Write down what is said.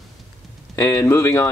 And moving on